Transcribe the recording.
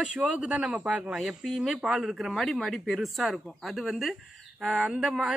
ஷோக்கு தான் நம்ம பார்க்கலாம். எப்பயுமே பால் இருக்கிற மாதிரி மடி பெருசாக இருக்கும். அது வந்து அந்த மாதிரி.